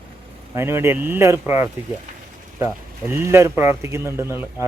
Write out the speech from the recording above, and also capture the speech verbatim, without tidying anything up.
അതിനുവേണ്ടി എല്ലാവരും പ്രാർത്ഥിക്കുക കേട്ടോ. എല്ലാവരും പ്രാർത്ഥിക്കുന്നുണ്ടെന്നുള്ള.